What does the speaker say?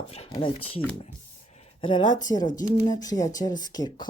Lecimy. Relacje rodzinne, przyjacielskie.